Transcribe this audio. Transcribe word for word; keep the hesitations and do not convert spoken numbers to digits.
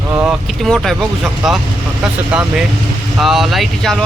किती मोठा आहे बघू शकता कसं काम आहे. लाईटी चालू.